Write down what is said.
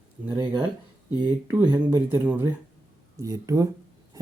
ಹಂಗಾರೆ ಈಗ A to ಹೆಂಗೆ ಬರೀತಾರೆ ನೋಡ್ರಿ. A to.